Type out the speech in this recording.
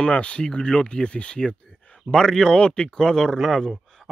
Siglo XVII, barrio gótico adornado.